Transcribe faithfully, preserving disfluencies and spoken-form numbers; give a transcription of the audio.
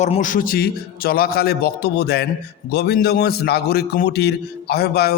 কর্মসূচি চলাকালে বক্তব্য দেন গোবিন্দগঞ্জ নাগরিক কমিটির আহ্বায়ক।